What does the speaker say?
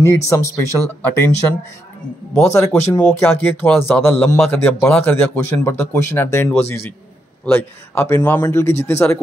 Need some special attention. बहुत सारे question में वो क्या किए, थोड़ा ज़्यादा लंबा कर दिया, बड़ा कर दिया question, but the question at the end was easy. Like आप एनवायरमेंटल के जितने सारे